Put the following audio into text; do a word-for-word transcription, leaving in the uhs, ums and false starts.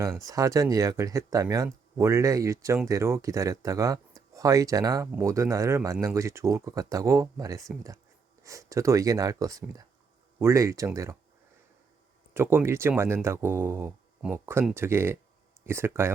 사전 예약을 했다면 원래 일정대로 기다렸다가 화이자나 모더나를 맞는 것이 좋을 것 같다고 말했습니다. 저도 이게 나을 것 같습니다. 원래 일정대로. 조금 일찍 맞는다고 뭐 큰 저게 있을까요?